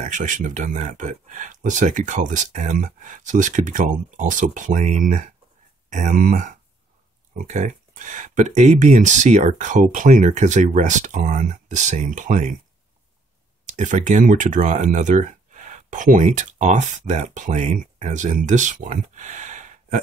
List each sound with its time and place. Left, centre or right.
0.0 s speech: right
13.7 s speech: right
19.1 s gasp: right